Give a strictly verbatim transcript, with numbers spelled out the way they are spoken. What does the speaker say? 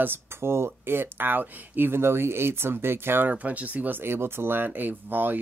Pull it out. Even though he ate some big counter punches, he was able to land a volume.